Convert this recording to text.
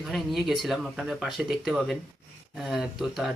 এখানে নিয়ে গেছিলাম, আপনারা পাশে দেখতে পাবেন। তো তার।